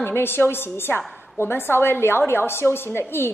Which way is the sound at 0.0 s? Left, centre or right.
Left.